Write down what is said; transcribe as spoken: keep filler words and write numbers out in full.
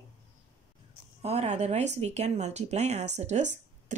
Or otherwise we can multiply as it is.